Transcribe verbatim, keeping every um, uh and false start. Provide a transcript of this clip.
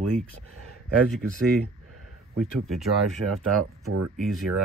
Leaks. As you can see, we took the drive shaft out for easier